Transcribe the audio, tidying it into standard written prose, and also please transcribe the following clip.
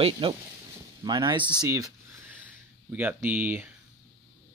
Wait, nope. Mine eyes deceive. We got the